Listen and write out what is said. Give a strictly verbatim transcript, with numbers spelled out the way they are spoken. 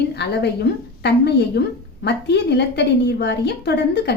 அளவையும் தன்மையையும் மத்திய நிலத்தடி நீர் வாரியம் தொடர்ந்து.